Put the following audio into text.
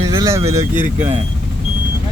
ലെവലൊക്കെ ഇരിക്കണേ.